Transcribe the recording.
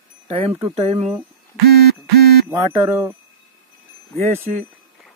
Time to time water వేసి.